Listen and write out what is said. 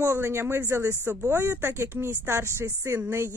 Замовлення ми взяли з собою, так як мій старший син не